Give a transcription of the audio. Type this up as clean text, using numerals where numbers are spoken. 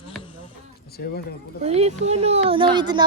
IPhone ನಾವು ಇದನ್ನ.